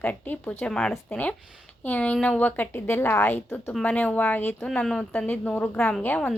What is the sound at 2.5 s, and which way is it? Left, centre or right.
A woman's voice, left.